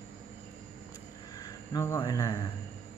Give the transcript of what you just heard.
Nó gọi là.